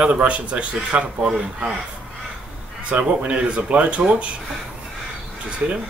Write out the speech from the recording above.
How the Russians actually cut a bottle in half. So what we need is a blowtorch, which is here.